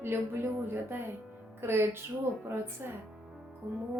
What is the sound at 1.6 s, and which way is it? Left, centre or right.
Speech, right.